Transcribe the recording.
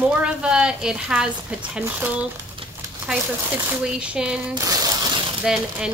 More of a it has potential type of situation than